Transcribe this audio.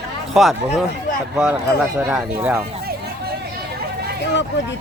ทอดบ่เหรอ คันว่าลักษณะนี้แล้ว แต่ว่ากูสิ